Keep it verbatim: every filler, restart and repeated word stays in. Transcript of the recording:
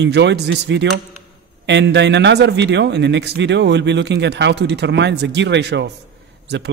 Enjoyed this video, and in another video, in the next video, we'll be looking at how to determine the gear ratio of the.